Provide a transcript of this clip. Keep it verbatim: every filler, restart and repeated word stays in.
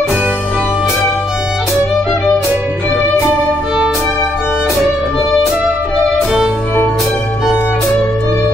(no speech)